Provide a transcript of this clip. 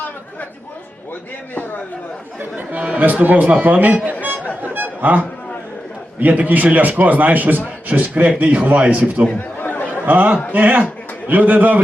Ми з тобою знайомі? А? Є такий, що Ляшко, знаєш, щось крикне і ховається в тому. А? Ні? Люди добрі.